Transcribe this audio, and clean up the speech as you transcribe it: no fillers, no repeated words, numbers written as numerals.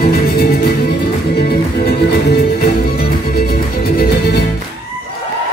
(no speech)